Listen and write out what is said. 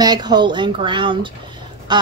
Mag hole and ground.